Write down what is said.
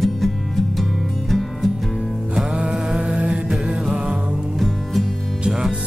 I belong just.